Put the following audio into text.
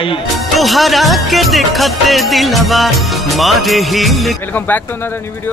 तोहरा के देखते दिलवा मारे हिल। Welcome back to another new video.